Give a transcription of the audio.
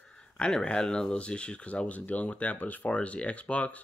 I never had none of those issues because I wasn't dealing with that. But as far as the Xbox,